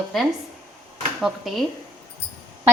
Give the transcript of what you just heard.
Friends, ఒకటి.